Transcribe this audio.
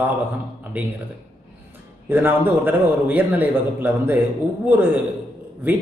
பாவகம் அப்படிங்கிறது. இதை நான் வந்து ஒரு தடவை ஒரு உயர்நிலை வகுப்பில் வந்து ஒவ்வொரு